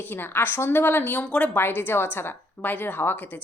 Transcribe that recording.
দেখি না। আর সন্ধেবেলা নিয়ম করে বাইরে যাওয়া ছাড়া, বাইরের হাওয়া খেতে।